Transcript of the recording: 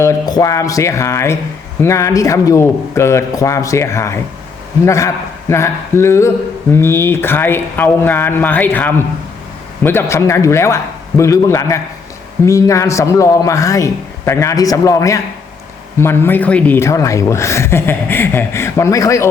ดความเสียหาย งานที่ทำอยู่เกิดความเสียหายนะครับนะฮะหรือมีใครเอางานมาให้ทำ เหมือนกับทำงานอยู่แล้วอะเบื้องลึกเบื้องหลังอะ มีงานสำรองมาให้ แต่งานที่สำรองเนี้ย มันไม่ค่อยดีเท่าไหร่เว้ย มันไม่ค่อยโอ